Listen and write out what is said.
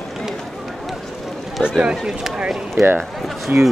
But then, a huge party. Yeah, huge.